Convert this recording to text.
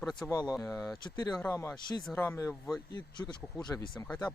Працювало 4 грама, 6 грамів і чуточку хуже 8. Хоча